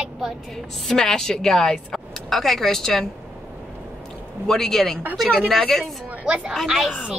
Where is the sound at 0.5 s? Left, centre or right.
Centre.